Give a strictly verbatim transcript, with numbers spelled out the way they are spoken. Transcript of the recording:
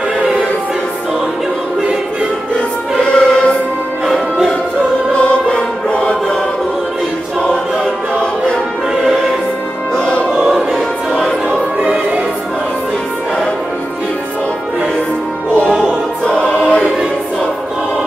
Praises on you within this place, and with true love and brotherhood each other now embrace. The holy tide of Christmas is every gift of grace. Oh, tidings of